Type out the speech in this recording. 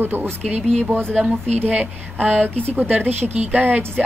तो उसके लिए भी ये बहुत ज़्यादा मुफीद है। किसी को दर्द शकीका है जिसे